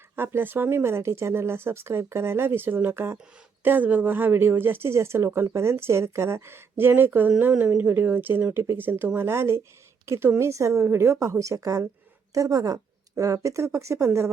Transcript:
आपल्या स्वामी मराठी चॅनलला सबस्क्राईब करायला विसरू नका. त्याचबरोबर हा व्हिडिओ जास्तीत जास्त लोकांपर्यंत शेअर करा, जेणेकरून नवनवीन व्हिडिओचे नोटिफिकेशन तुम्हाला आले की तुम्ही सर्व व्हिडिओ पाहू शकाल. तर बघा, पितृपक्ष पंधरवडा.